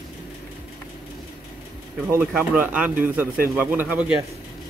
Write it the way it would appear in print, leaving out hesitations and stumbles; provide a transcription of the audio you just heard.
I can hold the camera and do this at the same time. I'm going to have a guess.